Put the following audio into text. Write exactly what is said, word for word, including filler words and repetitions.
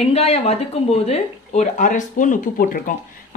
வெங்காயம் வதக்கும் போது ஒரு அரை ஸ்பூன் உப்பு போட்டிருக்கோம்.